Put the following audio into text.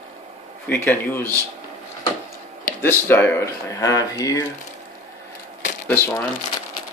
If we can use this diode I have here, this one.